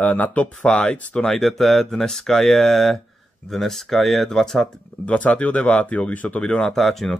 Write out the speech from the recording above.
Na Top Fights to najdete, dneska je 20. 29., když toto video natáčím, no.